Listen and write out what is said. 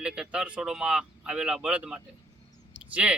એટલે કે તરછોડોમાં આવેલા બળદ માટે, જે.